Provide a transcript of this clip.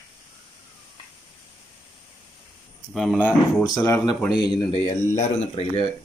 അപ്പോൾ നമ്മളെ ഫ്രൂട്ട് സലാഡിന്റെ പണി കഴിഞ്ഞിട്ടുണ്ട്. എല്ലാവരും ഒന്ന് ട്രൈ.